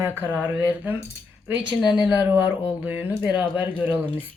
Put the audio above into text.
Karar verdim ve içinde neler var olduğunu beraber görelim.